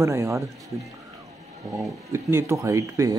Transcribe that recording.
बना यार, इतनी एक तो हाइट पे है।